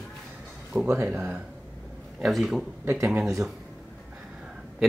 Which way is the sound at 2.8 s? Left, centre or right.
Right.